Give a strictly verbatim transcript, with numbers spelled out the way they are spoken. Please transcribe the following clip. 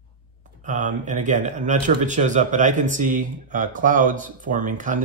Um, and again, I'm not sure if it shows up, but I can see uh, clouds forming,